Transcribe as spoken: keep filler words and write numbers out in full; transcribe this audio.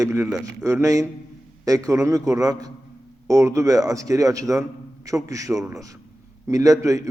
Örneğin ekonomik olarak ordu ve askeri açıdan çok güçlü olurlar. Millet ve